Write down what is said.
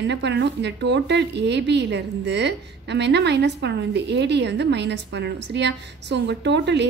என்ன பண்ணணும்? இந்த டோட்டல் ஏபியிலேருந்து நம்ம என்ன மைனஸ் பண்ணணும்? இந்த ஏடியை வந்து மைனஸ் பண்ணணும், சரியா? ஸோ உங்கள் டோட்டல்.